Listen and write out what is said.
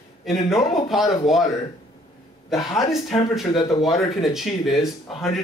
In a normal pot of water, the hottest temperature that the water can achieve is 100.